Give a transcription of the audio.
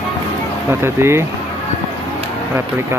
Ada di replika.